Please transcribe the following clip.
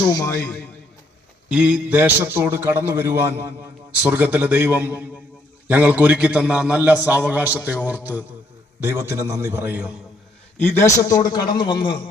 മായി ഈ ദേശത്തോട് കടന്നു വരുവാൻ സ്വർഗത്തിലെ ദൈവം ഞങ്ങൾക്കൊരുക്കി തന്ന നല്ല സാവകാശത്തെ ഓർത്ത് ദൈവത്തിന് നന്ദി പറയുക. ഈ ദേശത്തോട് കടന്നു വന്ന്.